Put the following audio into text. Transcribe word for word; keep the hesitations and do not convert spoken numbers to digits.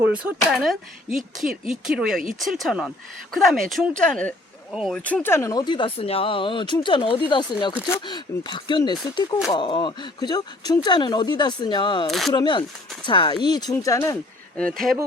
돌 소자는 이 킬로그램, 이 킬로그램에 이 칠천 원. 그 다음에 중자는 어, 중자는 어디다 쓰냐? 어, 중자는 어디다 쓰냐? 그죠? 음, 바뀌었네, 스티커가. 그죠? 중자는 어디다 쓰냐? 그러면, 자, 이 중자는 어, 대부분.